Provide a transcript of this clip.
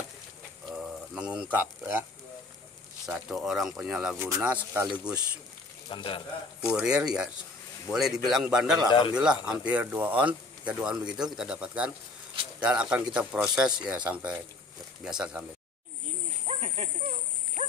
Mengungkap ya satu orang penyalahguna sekaligus bandar kurir ya, boleh dibilang bandar lah, alhamdulillah hampir 2 on, ya 2 on begitu kita dapatkan dan akan kita proses ya sampai biasa sampai.